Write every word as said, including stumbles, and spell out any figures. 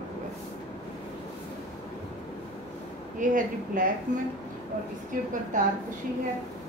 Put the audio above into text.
ये है जी ब्लैक में और इसके ऊपर तारकशी है।